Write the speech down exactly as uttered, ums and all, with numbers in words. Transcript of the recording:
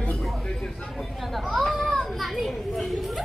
Oh, mommy.